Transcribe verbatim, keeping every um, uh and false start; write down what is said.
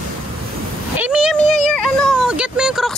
Eh, Mia, Mia, your ano, get mo yung Crocs.